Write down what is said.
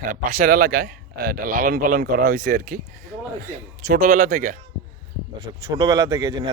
পাশের এলাকায় এটা লালন পালন করা হয়েছে আর কি ছোটোবেলা থেকে। দর্শক, ছোটোবেলা থেকে যে।